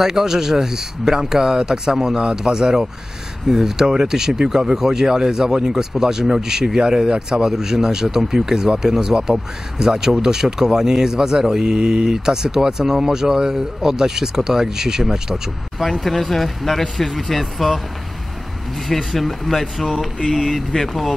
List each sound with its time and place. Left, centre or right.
0.0 s speech: centre
3.4 s speech: centre
15.8 s speech: centre
18.9 s speech: centre